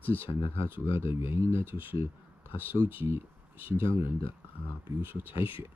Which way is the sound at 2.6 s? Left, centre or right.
Right.